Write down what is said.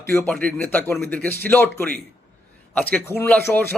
জাতীয় পার্টির নেতাকর্মীদেরকে সিলট করি। আজকে খুলনা সহ।